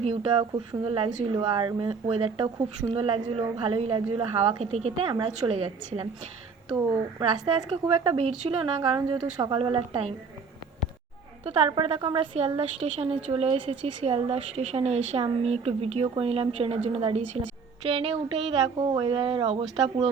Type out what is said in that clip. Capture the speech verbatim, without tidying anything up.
ভিউটাও খুব সুন্দর লাগছিলো আর ওয়েদারটাও খুব সুন্দর লাগছিলো, ভালোই লাগছিলো। হাওয়া খেতে খেতে আমরা চলে যাচ্ছিলাম। তো রাস্তায় আজকে খুব একটা ভিড় ছিল না, কারণ যেহেতু সকালবেলার টাইম। তো তারপরে দেখো আমরা শিয়ালদা স্টেশনে চলে এসেছি। শিয়ালদা স্টেশনে এসে আমি একটু ভিডিও করে নিলাম, ট্রেনের জন্য দাঁড়িয়েছিলাম। ট্রেনে উঠেই দেখো ওয়েদারের অবস্থা পুরো।